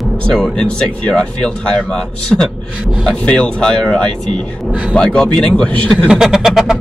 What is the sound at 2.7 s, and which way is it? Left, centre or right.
Speech, centre.